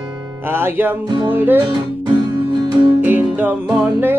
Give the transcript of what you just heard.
I am waiting in the morning.